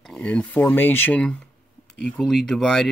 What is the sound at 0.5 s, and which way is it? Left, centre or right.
Speech, left.